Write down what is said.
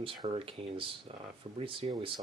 Hurricanes, Fabricio. We saw.